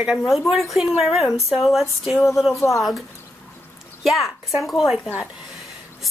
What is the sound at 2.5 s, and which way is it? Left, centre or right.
Speech, left.